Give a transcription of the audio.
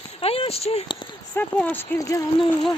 А я ще сапожки вдягнула.